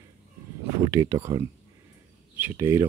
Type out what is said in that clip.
ফোটে তখন সেটা এরকম।